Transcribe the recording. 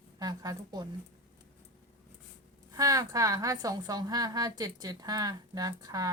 นะคะทุกคน5ค่ะ52255775นะคะ